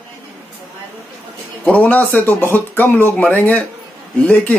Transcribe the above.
Corona से तो बहुत कम लोग मरेंगे, लेकिन।